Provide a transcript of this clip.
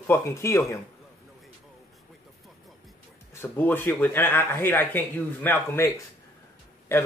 Fucking kill him. It's a bullshit with, and I hate I can't use Malcolm X as